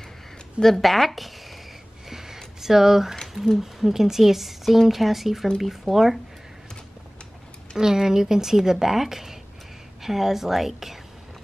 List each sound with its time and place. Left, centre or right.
0.6 s speech: centre
2.0 s a sound: centre
3.5 s a woman's voice: centre
7.7 s speech: centre